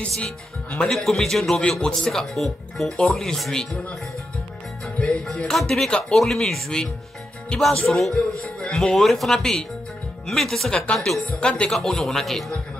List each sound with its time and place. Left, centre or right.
0.2 s speech: centre
0.9 s speech: centre
2.0 s speech: centre
4.9 s speech: centre
7.9 s speech: centre
11.2 s speech: centre
11.8 s speech: centre